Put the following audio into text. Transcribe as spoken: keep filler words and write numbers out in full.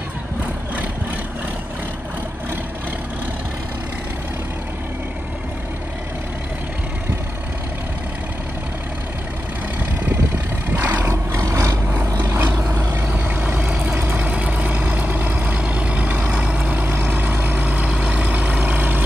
(no speech)